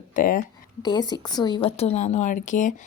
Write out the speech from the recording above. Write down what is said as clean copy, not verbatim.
Day 6. ಇವತ್ತು ನಾನು ಅಡುಗೆ.